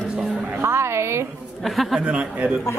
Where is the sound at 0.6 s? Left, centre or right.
Right.